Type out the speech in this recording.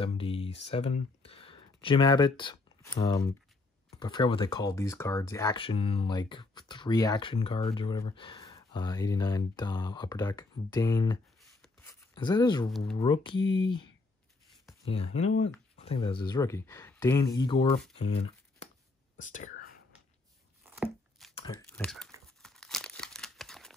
77. Jim Abbott. I forget what they called these cards. The action, like 3 action cards or whatever. 89 Upper Deck. Dane. Is that his rookie? Yeah, you know what? I think that's his rookie. Dane Igor and a sticker. All right, next pack.